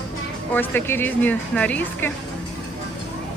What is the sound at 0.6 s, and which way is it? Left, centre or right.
Speech, centre.